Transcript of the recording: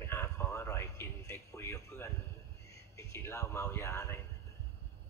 หาของอร่อยกินไปคุยกับเพื่อน ไปกินเหล้าเมายาอะไร